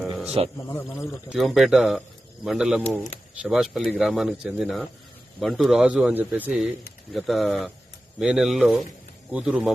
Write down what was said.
శివంపేట మండలము శభాష్పల్లి గ్రామానికి చెందిన బంటు రాజు అని చెప్పేసి గత మే నెలలో కూతురు.